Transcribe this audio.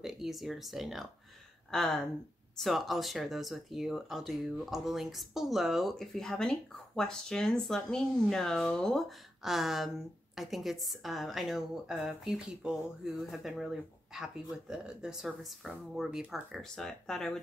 Bit easier to say no. So I'll share those with you. I'll do all the links below. If you have any questions, let me know. I think it's, I know a few people who have been really happy with the service from Warby Parker. So I thought I would